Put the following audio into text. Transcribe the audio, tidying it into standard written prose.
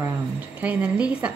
Round. Okay, and then leave that